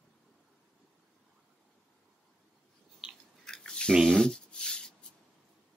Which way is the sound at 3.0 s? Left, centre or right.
Centre.